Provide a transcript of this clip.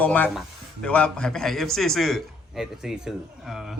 บ่มัก แต่ว่าให้ไปให้ FC ซื้อ ให้ซื้อซื้อ เออ